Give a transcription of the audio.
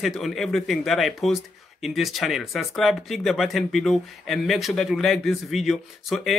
On everything that I post in this channel. Subscribe, click the button below, and make sure that you like this video so